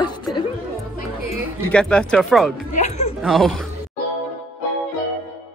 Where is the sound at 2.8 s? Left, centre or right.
Left.